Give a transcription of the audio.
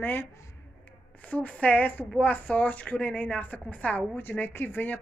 Né? Sucesso, boa sorte, que o neném nasça com saúde, né? Que venha.